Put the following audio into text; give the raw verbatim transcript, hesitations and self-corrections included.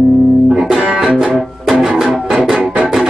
(no speech)